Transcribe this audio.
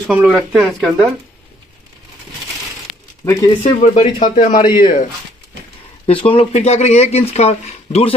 इसको हम लोग रखते हैं इसके अंदर। देखिए इससे बड़ी छाते हमारे ये है। इसको हम लोग फिर क्या करेंगे, 1 इंच का दूर से।